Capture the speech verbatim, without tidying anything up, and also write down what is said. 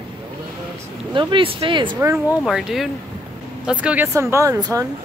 Nobody's phased. We're in Walmart, dude. Let's go get some buns, hun.